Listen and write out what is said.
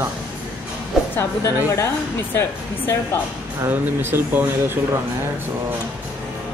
சாபுதானா வடா, மிசல் பாவ். அது வந்து மிசல் பாவ்னு ஏதோ சொல்கிறாங்க. ஸோ.